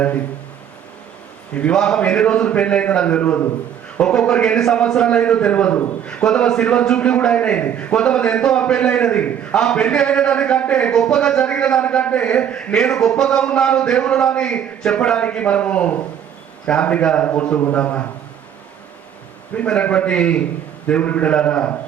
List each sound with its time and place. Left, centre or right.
1.7 s a man's voice: centre
6.2 s a man's voice: centre
19.5 s a man's voice: centre